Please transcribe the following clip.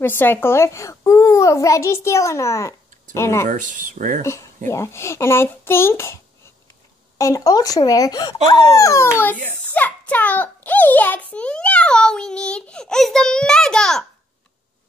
Recycler. Ooh, a Registeel and a reverse rare. Yeah. And I think an ultra rare. Oh, a Sceptile EX. Now all we need is the Mega.